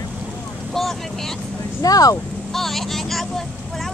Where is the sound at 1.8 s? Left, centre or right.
Left.